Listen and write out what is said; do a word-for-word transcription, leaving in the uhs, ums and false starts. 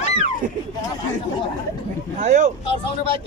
आयो।